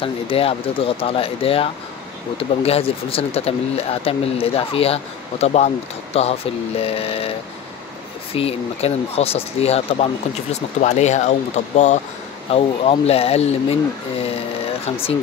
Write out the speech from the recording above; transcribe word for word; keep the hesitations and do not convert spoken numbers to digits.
ايداع بتضغط على ايداع وتبقى مجهز الفلوس اللي انت هتعمل هتعمل الإيداع فيها، وطبعا بتحطها في ال- في المكان المخصص ليها، طبعا ميكونش فلوس مكتوب عليها أو مطبقة أو عملة أقل من خمسين.